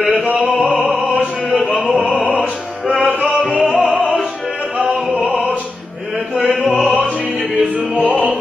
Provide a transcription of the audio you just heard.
Эта ночь, эта ночь, эта ночь, эта ночь, этой ночи безмолвной.